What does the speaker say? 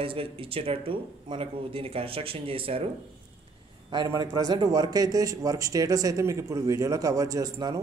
ఇచ్చేటట్టు మనకు దీన్ని కన్స్ట్రక్షన్ చేశారు. అండ్ మనకి present work status అయితే మీకు ఇప్పుడు వీడియోలో కవర్ చేస్తున్నాను.